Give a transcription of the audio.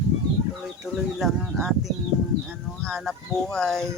Tuloy-tuloy lang ang ating hanap buhay.